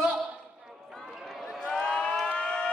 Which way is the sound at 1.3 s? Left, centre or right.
Centre.